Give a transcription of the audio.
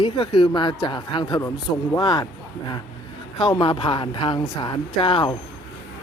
นี่ก็คือมาจากทางถนนทรงวาดนะเข้ามาผ่านทางศาลเจ้า